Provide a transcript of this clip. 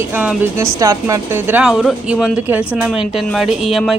Business start ಮಾಡ್ತಾಯಿದ್ರೆ ಅವರು ಈ ಒಂದು ಕೆಲಸನ ಮೇಂಟೈನ್ ಮಾಡಿ EMI.